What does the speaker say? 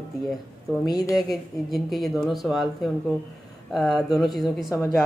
होती है। तो उम्मीद है कि जिनके ये दोनों सवाल थे उनको दोनों चीज़ों की समझ आ।